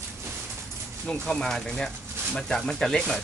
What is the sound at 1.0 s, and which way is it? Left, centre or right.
Speech, centre.